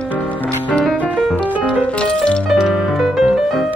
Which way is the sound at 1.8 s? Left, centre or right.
Left.